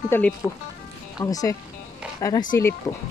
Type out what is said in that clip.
Mitä lippu? Onko se? I don't see lippu.